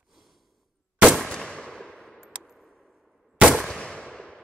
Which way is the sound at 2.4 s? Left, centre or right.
Centre.